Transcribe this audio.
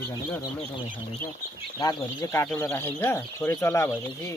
निकालेको रमाइ रमाइ खाँदैछ। रातभरि चाहिँ कार्टुनमा राखिन्छ, थोरै चला भएपछि।